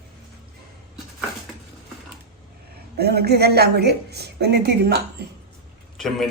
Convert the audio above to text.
നമുക്ക് ഇതെല്ലാം കൂടി ഒന്ന് തിരുമാം. ചെമ്മീൻ.